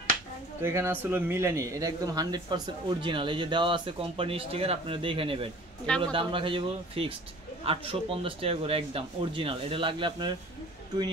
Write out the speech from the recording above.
তো এখানে আসলে মিলানি, এটা একদম 100% অরিজিনাল। এই যে দেওয়া আছে কোম্পানির স্টিকার, আপনারা দেখে নেবেন। এগুলোর দাম রাখা যাবে ফিক্সড 850 টাকা করে, একদম অরিজিনাল। এটা লাগলে আপনার টুইন।